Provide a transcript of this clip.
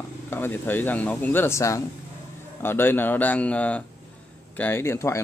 Các bạn có thể thấy rằng nó cũng rất là sáng. Ở đây là nó đang cái điện thoại.